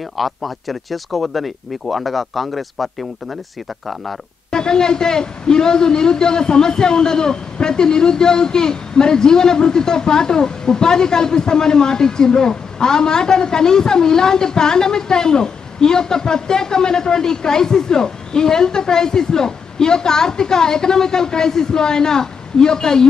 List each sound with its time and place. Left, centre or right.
0.2 s speech: centre
4.5 s a man's voice: centre